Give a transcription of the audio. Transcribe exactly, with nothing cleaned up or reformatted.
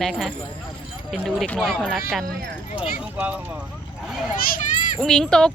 นะคะ เป็นดูเด็กน้อยเขารักกัน อุ้งอิงโต